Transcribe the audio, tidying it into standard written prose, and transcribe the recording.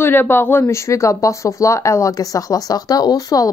Ilə bağlı Müşfiq Abbasovla əlaqə saxlasaq da o sualımıza